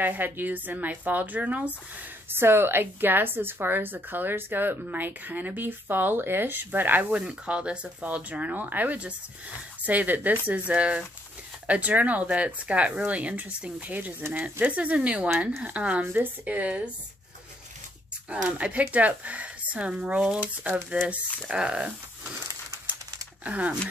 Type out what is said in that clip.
I had used in my fall journals. So I guess as far as the colors go, it might kind of be fall-ish, but I wouldn't call this a fall journal. I would just say that this is a journal that's got really interesting pages in it. This is a new one. This is, I picked up some rolls of this